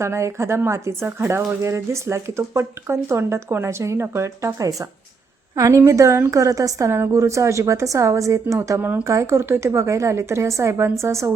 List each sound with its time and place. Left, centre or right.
0.0 s a woman's voice: right
6.3 s a woman's voice: right